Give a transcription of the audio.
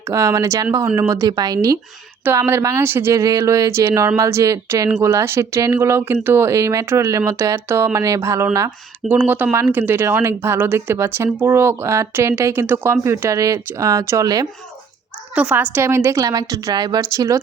মানে যানবাহনের মধ্যেই পাইনি। তো আমাদের বাংলাদেশে যে রেলওয়ে যে নর্মাল যে ট্রেনগুলো, সেই ট্রেনগুলোও কিন্তু এই মেট্রো রেলের মতো এত মানে ভালো না। গুণগত মান কিন্তু এটা অনেক ভালো দেখতে পাচ্ছেন। পুরো ট্রেনটাই কিন্তু কম্পিউটারে চলে। তো ফার্স্টে আমি দেখলাম একটা ড্রাইভার ছিল।